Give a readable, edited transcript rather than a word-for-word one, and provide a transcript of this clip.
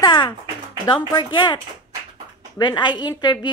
Don't forget, when I interview